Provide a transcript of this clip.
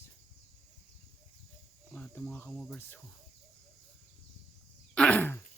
Ito mga kamovers.